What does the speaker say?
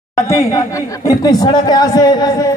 इतनी सड़क यहाँ से।